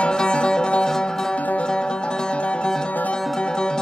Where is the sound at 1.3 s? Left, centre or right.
Left.